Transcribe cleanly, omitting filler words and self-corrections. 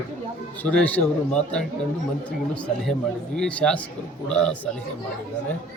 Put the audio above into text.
ಸುರೇಶ್ ಅವರು ಮಾತಾಡ್ಕೊಂಡು ಮಂತ್ರಿಗಳು ಸಲಹೆ ಮಾಡಿದ್ವಿ, ಶಾಸಕರು ಕೂಡ ಸಲಹೆ ಮಾಡಿದ್ದಾರೆ.